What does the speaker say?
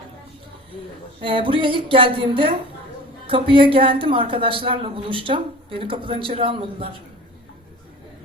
Buraya ilk geldiğimde kapıya geldim, arkadaşlarla buluşacağım. Beni kapıdan içeri almadılar.